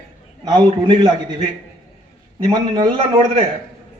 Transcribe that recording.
ನಾವು ಋಣಿಗಳಾಗಿದ್ದೀವಿ. ನಿಮ್ಮನ್ನೆಲ್ಲ ನೋಡಿದ್ರೆ.